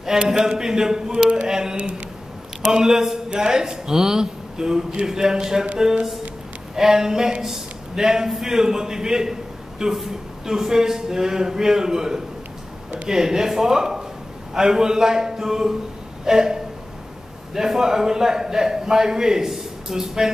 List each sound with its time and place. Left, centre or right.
0.0 s a man's voice: centre
1.8 s a man's voice: right
2.6 s a man's voice: centre
6.7 s a man's voice: centre
17.6 s a man's voice: centre